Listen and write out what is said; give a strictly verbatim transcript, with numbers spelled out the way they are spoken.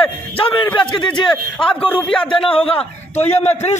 जमीन बेच के दीजिए, आपको रुपया देना होगा। तो ये मैं फिर।